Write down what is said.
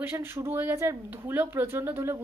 শুরু হয়ে গেছে আর ধুলো, প্রচণ্ড ধুলো।